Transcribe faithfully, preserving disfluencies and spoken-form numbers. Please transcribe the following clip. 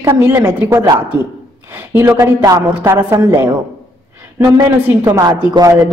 Mille metri quadrati, in località Mortara San Leo. Non meno sintomatico.